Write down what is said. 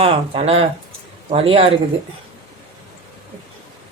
தலை வலியாக இருக்குது.